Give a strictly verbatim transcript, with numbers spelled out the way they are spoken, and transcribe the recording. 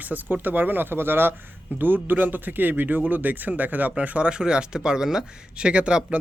Purchase করতে পারবেন, অথবা যারা দূর দূরান্ত থেকে এই ভিডিওগুলো দেখছেন, দেখা যায় আপনারা সরাসরি আসতে পারবেন না, সেক্ষেত্রে আপনার।